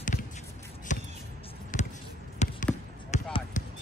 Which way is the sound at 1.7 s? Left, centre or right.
Left.